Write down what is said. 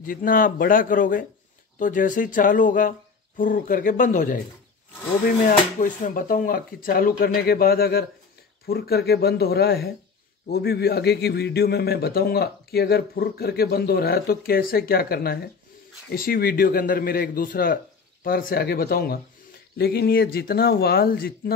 जितना आप बड़ा करोगे तो जैसे ही चालू होगा फुर्र करके बंद हो जाएगा। वो भी मैं आपको इसमें बताऊंगा कि चालू करने के बाद अगर फुर्र करके बंद हो रहा है, वो भी आगे की वीडियो में मैं बताऊंगा कि अगर फुर्र करके बंद हो रहा है तो कैसे क्या करना है। इसी वीडियो के अंदर मेरे एक दूसरा पर से आगे बताऊंगा। लेकिन ये जितना वाल जितना